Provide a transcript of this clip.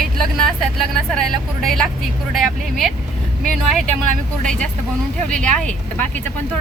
लग्न असतात, लग्न सरायला कुरडई लागती. कुरडई आपली मेन मेनू आहे, त्यामुळे आम्ही कुरडई जास्त बनवून ठेवलेली आहे. तर बाकीचं पण थोडं.